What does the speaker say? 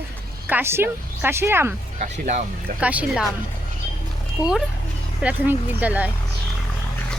কাশিরাম কাশিলাম। কাশিলামপুর প্রাথমিক বিদ্যালয়।